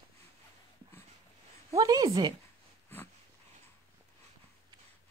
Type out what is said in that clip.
What is it?